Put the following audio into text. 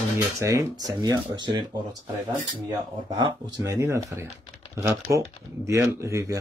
200، 920 اورو تقريبا، 184 الف ريال. غاتكو ديال غيفير.